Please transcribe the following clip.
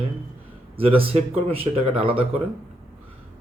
যেটা সেভ করবেন সে টাকাটা আলাদা করেন।